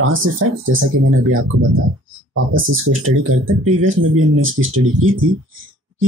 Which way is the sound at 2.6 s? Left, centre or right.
Right.